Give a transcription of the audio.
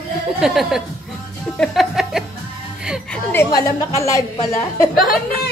Hindi mo alam naka-live pala. Gani!